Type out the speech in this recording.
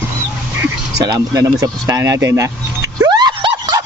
Salamat na naman sa pustahan natin, ha.